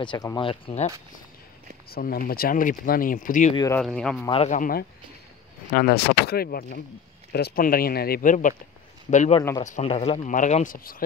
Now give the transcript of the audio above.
எக்கச்சக்கமாக இருக்குங்க. ஸோ நம்ம சேனலுக்கு இப்போ தான் நீங்கள் புதிய வியூவராக இருந்தீங்கன்னா மறக்காமல் அந்த சப்ஸ்கிரைப் பட்டனை ப்ரெஸ் பண்ணுறீங்க நிறைய பேர், பட் பெல் பட்டனை ப்ரெஸ் பண்ணுறதுல மறக்காமல் சப்ஸ்கிரைப்.